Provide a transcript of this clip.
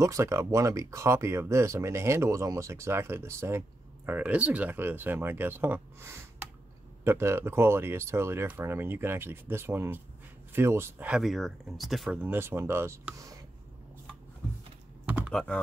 Looks like a wannabe copy of this. I mean, the handle is almost exactly the same. Or it is exactly the same, I guess, huh? But the quality is totally different. I mean, you can actually, this one feels heavier and stiffer than this one does. But